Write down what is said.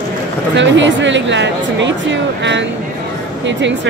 So he's really glad to meet you and he thinks.